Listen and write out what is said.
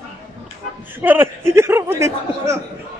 Pero,